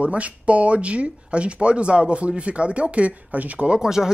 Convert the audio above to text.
Mas a gente pode usar água fluidificada, que é o quê? A gente coloca uma jarra